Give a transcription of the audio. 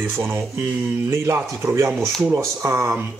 Telefono. Nei lati troviamo solo a